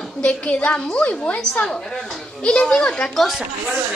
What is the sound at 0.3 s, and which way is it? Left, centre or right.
A woman's voice, left.